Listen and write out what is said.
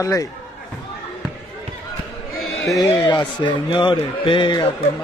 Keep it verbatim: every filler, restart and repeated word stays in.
Pega, señores, pega con